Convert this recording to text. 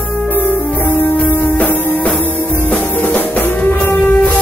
(no speech)